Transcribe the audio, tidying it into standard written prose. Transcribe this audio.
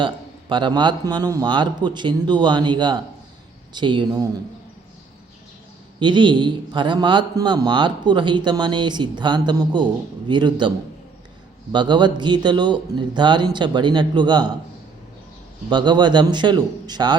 పరమాత్మను మార్పు చెందువానిగా చేయును. ఇది పరమాత్మ మార్పురహితమనే సిద్ధాంతముకు విరుద్ధము. భగవద్గీతలో నిర్ధారించబడినట్లుగా భగవదంశలు.